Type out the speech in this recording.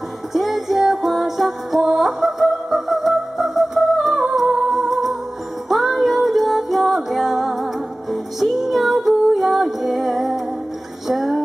姐姐花下花，花有多漂亮，心要不要也。